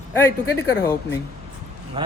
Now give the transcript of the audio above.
એ તું કેદી કરે ઓપનિંગ?